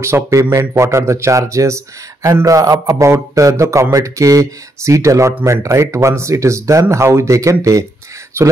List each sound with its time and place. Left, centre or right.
0.0 s a man's voice: right
3.1 s speech: right